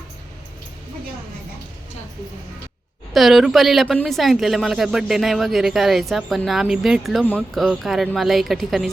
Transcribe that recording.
तर रुपालीला पण मी सांगितलेलं मला काय बड्डे नाही वगैरे करायचा, पण आम्ही भेटलो मग, कारण मला एका ठिकाणी.